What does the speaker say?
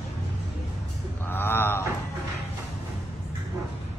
Wow.